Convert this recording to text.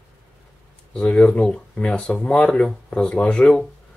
Завернул мясо в марлю, разложил.